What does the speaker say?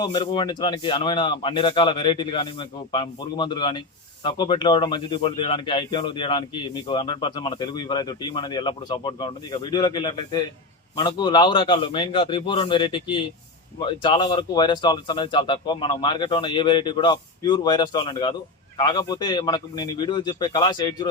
మిరప పండించడానికి అనువైన అన్ని రకాల వెరైటీలు కానీ, మీకు పురుగు మందులు కానీ, తక్కువ పెట్టుబడి మంచి దిగుబడులు తీయడానికి, ఐపీఎంలో తీయడానికి మీకు 100% మన తెలుగు యువరైతు టీం అనేది ఎల్లప్పుడూ సపోర్ట్గా ఉంటుంది. ఇక వీడియోలోకి వెళ్ళినట్లయితే మనకు లావు రకాల్లో మెయిన్గా 341 వెరైటీకి చాలా వరకు వైరస్ టాలరెన్స్ అనేది చాలా తక్కువ. మన మార్కెట్లో ఉన్న ఏ వెరైటీ కూడా pure virus tolerant కాదు. కాకపోతే మనకు నేను ఈ వీడియో చెప్పే కలాష్ 80.